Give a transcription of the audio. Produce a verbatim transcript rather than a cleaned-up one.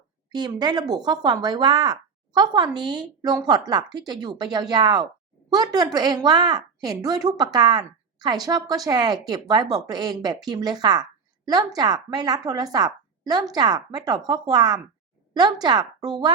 พิมได้ระบุข้อความไว้ว่า ข้อความนี้ลงพอร์ตหลักที่จะอยู่ไปยาวๆ เพื่อเตือนตัวเองว่าเห็นด้วยทุกประการ ใครชอบก็แชร์ เก็บไว้บอกตัวเองแบบพิมเลยค่ะ เริ่มจากไม่รับโทรศัพท์ เริ่มจากไม่ตอบข้อความ เริ่มจากรู้ว่า